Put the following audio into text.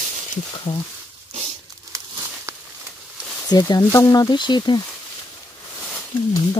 Chỉ khó. Giờ chọn đông nó tí xíu thôi.